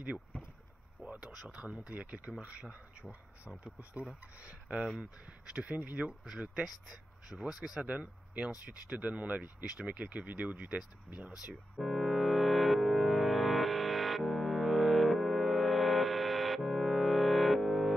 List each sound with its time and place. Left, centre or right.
1.1 s speech: centre
7.9 s speech: centre
11.8 s music: centre